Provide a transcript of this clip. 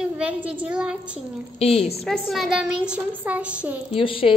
Verde de latinha. Isso. Aproximadamente um sachê. E o cheiro.